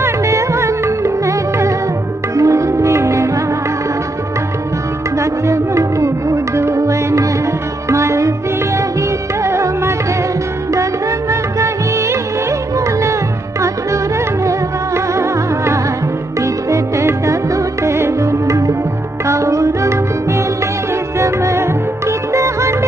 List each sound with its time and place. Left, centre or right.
0.0 s music: right
5.2 s music: right
9.4 s music: right
15.1 s music: right
21.2 s music: right